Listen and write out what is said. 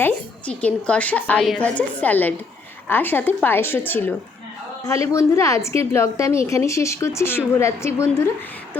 Rice, chicken কষা, আলু ভাজা, স্যালাড আর সাথে পায়েসও ছিল। তাহলে বন্ধুরা, আজকের ব্লগটা আমি এখানেই শেষ করছি। শুভরাত্রি বন্ধুরা। তো।